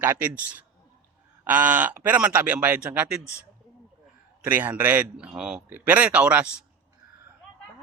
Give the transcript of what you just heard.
Cottage. Pira man tabi ang bayad sa cottage? 300. Okay. Pira ka oras?